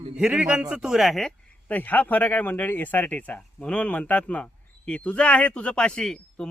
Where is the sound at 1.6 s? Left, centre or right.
Left.